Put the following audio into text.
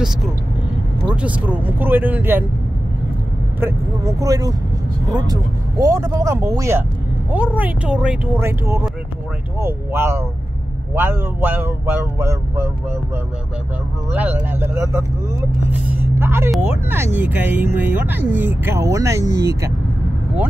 Screw, Brutus Screw. Mukuru wedu ndiani? Mukuru wedu Brutu. Oh, ndopavakambouya. Alright. Oh wow. Ona nyika imwe, ona nyika, ona nyika.